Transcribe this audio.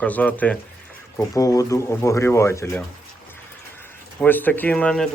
Показати по поводу обогрівателя. Ось такий в мене.